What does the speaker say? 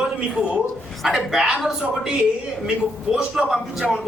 మీకు అంటే బ్యానర్స్ ఒకటి మీకు పోస్ట్ లో పంపించామనుకో.